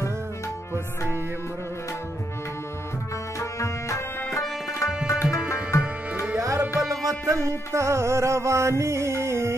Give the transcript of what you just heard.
پسې مرمه. یار بل وطن ته رواني.